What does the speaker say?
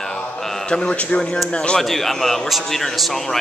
Tell me what you're doing here in Nashville. What do I do? I'm a worship leader and a songwriter.